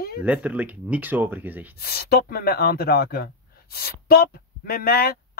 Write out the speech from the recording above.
Letterlijk niks over gezegd. Stop met mij aan te raken. Stop met mij.